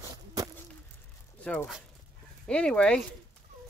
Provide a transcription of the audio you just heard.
So, anyway,